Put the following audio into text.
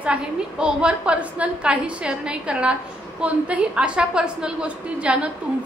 आहे. मी over personal काही share नाही करणार, कोणत्याही अशा पर्सनल गोष्टी ज्यानं तुमचं.